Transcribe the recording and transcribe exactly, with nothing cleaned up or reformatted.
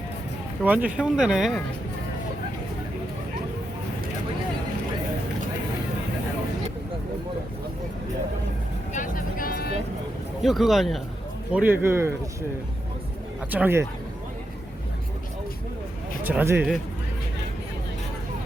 이거 완전 해운대네. 이거 그거 아니야. 머리에 그, 그치. 아찔하게. 아찔하지.